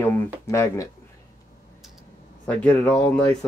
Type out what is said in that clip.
Magnet. So I get it all nice.